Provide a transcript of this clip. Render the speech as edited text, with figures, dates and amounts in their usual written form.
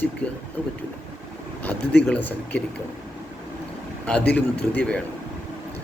അത് പറ്റില്ല. അതിഥികളെ സൽക്കരിക്കണം, അതിലും ധൃതി വേണം.